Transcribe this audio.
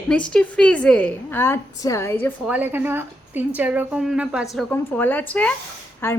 মিষ্টি ফ্রিজে। আচ্ছা, এই যে ফল এখানে 3-4 রকম না 5 রকম ফল আছে, আর।